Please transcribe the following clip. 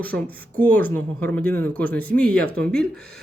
Що в кожного громадянина, в кожної сім'ї є автомобіль.